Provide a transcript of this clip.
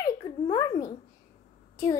Good morning to